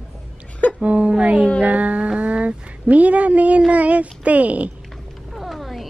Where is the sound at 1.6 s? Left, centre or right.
Right.